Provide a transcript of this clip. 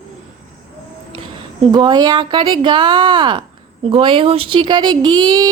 গয়ে আকারে গা, গয়ে হস্যিকারে গি।